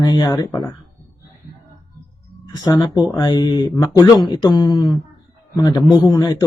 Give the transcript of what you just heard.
Nangyayari pala. Sana po ay makulong itong mga damuhong na ito.